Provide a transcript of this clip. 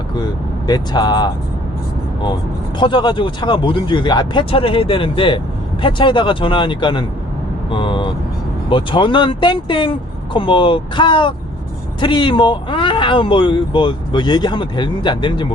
그 내 차 퍼져가지고 차가 못 움직여서 폐차를 해야 되는데 폐차에다가 전화하니까는 뭐 전원 땡땡 뭐 car tree 뭐 얘기하면 되는지 안 되는지.